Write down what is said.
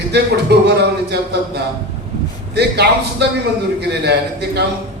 जिथे कुठे उभं राहून विचारतात ना, ते काम सुद्धा मी मंजूर केलेलं आहे आणि ते काम.